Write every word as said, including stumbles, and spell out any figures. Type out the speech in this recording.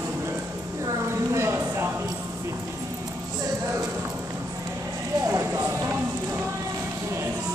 Yeah, like, uh,